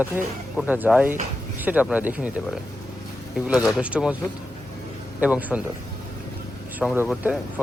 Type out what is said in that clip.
সাথে কোনটা যায় সেটা আপনারা দেখে নিতে পারেন। এগুলো যথেষ্ট মজবুত এবং সুন্দর। সংগ্রহ করতে।